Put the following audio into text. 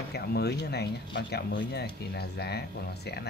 Kẹo mới như này nhé, băng kẹo mới như này thì là giá của nó sẽ là.